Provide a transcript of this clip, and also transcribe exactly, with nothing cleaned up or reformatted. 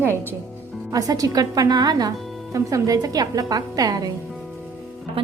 घ्यायचे. असा चिकटपणा आला तर समजायचं की आपला पाक तयार आहे. आपण.